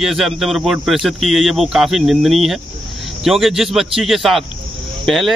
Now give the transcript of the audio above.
से अंतिम रिपोर्ट प्रेषित की गई है वो काफी निंदनीय है, क्योंकि जिस बच्ची के साथ पहले।